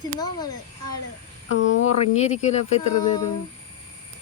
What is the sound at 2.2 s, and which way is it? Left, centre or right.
Speech, left.